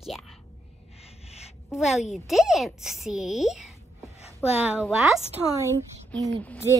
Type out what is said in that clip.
Yeah. Well, you didn't see. Well, last time you did.